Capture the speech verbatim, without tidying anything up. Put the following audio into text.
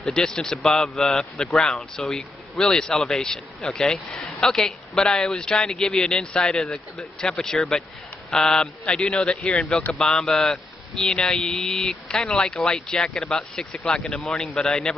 The distance above uh, the ground. So you, really it's elevation, okay? Okay, but I was trying to give you an insight of the, the temperature, but um, I do know that here in Vilcabamba, you know, you kind of like a light jacket about six o'clock in the morning, but I never